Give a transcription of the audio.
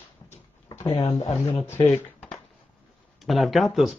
And I'm going to take, and I've got this